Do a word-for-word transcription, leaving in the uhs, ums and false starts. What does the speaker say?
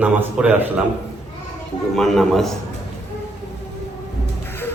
নামাজ পড়ে আসলাম, জুমার নামাজ।